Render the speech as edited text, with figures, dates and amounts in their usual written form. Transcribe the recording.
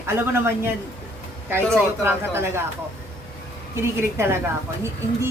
Alam mo naman yan, kahit sa'yo prangka talaga ako. Kinikilig talaga ako. Hindi.